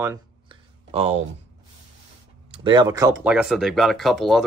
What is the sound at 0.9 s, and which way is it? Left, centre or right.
Speech, right.